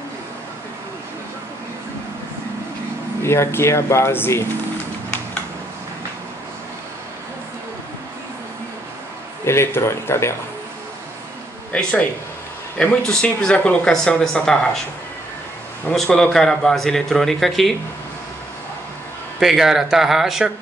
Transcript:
E aqui é a base eletrônica dela. É isso aí. É muito simples a colocação dessa tarraxa. Vamos colocar a base eletrônica aqui. Pegar a tarraxa.